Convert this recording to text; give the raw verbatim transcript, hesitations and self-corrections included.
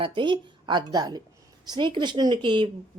అద్దాలి. శ్రీకృష్ణునికి.